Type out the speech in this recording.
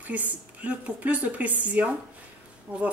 Pour plus de précision, on va